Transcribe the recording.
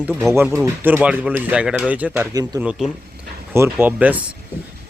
কিন্তু ভগবানপুর উত্তর বাড়ি বলে যে জায়গাটা রয়েছে তার কিন্তু নতুন 4 পপ ব্যাস।